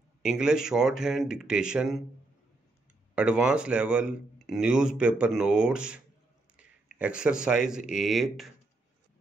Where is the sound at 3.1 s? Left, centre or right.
Centre.